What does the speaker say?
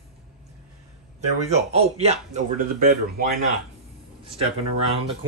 There we go. Oh, yeah, over to the bedroom. Why not? Stepping around the corner.